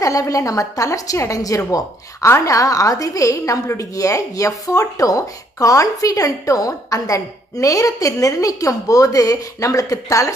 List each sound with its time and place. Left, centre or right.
0.0 s a woman's voice: left